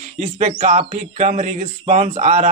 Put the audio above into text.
इस पे काफ़ी कम रिस्पॉन्स आ रहा।